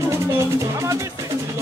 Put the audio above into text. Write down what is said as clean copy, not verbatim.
London.